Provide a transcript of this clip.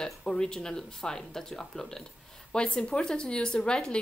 original file that you uploaded. Why it's important to use the right link.